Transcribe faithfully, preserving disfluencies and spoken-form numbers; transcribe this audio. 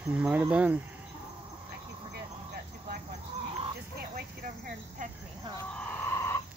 Might have been. I keep forgetting we've got two black ones. You just can't wait to get over here and peck me, huh?